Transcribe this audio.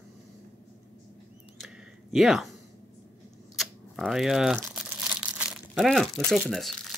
Yeah. I don't know. Let's open this.